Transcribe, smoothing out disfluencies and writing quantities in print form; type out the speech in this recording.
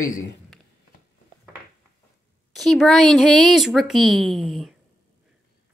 Crazy. Ke'Bryan Hayes, rookie.